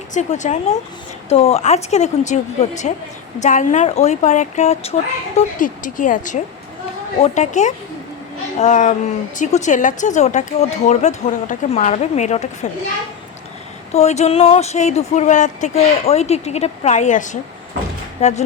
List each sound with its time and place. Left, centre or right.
0.1 s a woman's voice: left
13.9 s a woman's voice: left